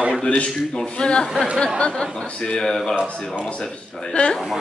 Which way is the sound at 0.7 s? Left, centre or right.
Left.